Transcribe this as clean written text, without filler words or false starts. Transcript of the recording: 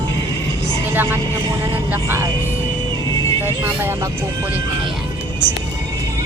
Kailangan niya muna ng lakas. Kahit mamaya magkukulit na yan.